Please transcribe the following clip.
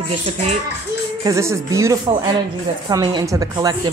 Dissipate, because this is beautiful energy that's coming into the collective.